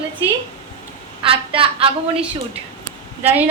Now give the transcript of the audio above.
চলেছি একটা আগমনী শ্যুট, জানি।